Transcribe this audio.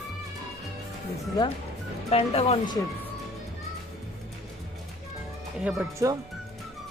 This is a pentagon shape. ये है बच्चों।